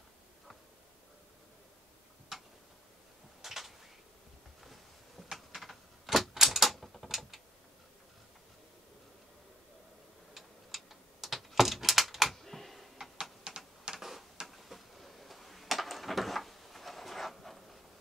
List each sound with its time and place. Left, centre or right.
2.3 s tick-tock: centre
3.4 s a sound: centre
5.3 s typewriter: centre
10.3 s tick-tock: centre
13.5 s typing: centre
13.9 s tick-tock: centre
14.5 s a sound: centre